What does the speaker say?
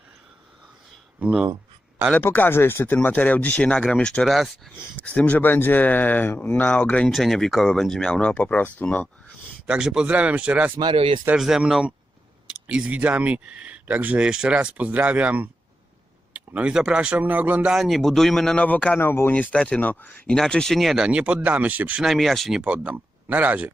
No. Ale pokażę jeszcze ten materiał, dzisiaj nagram jeszcze raz, z tym, że będzie na ograniczenie wiekowe będzie miał, no po prostu, no. Także pozdrawiam jeszcze raz, Mario jest też ze mną i z widzami, także jeszcze raz pozdrawiam. No i zapraszam na oglądanie, budujmy na nowo kanał, bo niestety, no, inaczej się nie da, nie poddamy się, przynajmniej ja się nie poddam. Na razie.